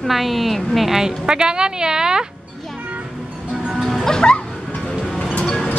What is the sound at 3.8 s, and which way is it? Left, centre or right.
Music, centre.